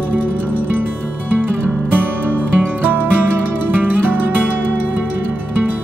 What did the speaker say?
(no speech)